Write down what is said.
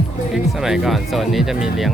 สมัยก่อนโซนนี้จะมีเลี้ยง